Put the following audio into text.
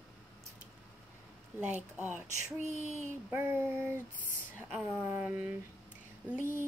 Like a tree, birds, leaves.